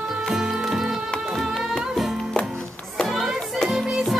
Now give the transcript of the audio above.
सांस में।